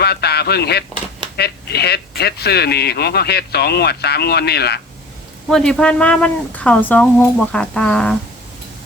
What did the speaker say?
ว่าตาเพิ่งเฮ็ดซื้อนี่หัวเขาเฮ็ดสองงวดสามงวดนี่ล่ะ งวดที่ผ่านมามันเข้า26บ่ค่ะตา